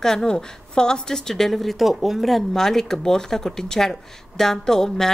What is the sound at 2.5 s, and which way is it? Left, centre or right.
Speech, centre.